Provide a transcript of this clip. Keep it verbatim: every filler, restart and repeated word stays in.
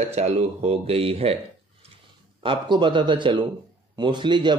चालू हो गई है। आपको बताता चलूं, मोस्टली जब।